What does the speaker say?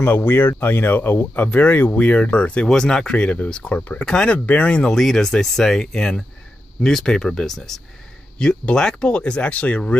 A weird, a very weird earth. It was not creative, it was corporate. Kind of burying the lead, as they say in newspaper business. Blackbolt is actually a